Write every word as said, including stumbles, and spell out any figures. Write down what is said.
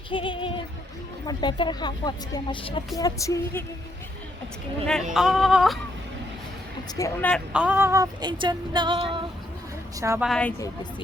আমার better half আজকে আমার সাথে আছে। আজকে ওনার অফ, আজকে ওনার অফ, এই জন্য সবাই যাইতেছি।